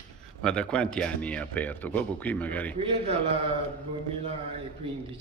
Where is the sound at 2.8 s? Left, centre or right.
Centre.